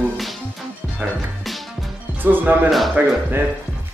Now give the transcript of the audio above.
Herc. Co znamená takhle, ne?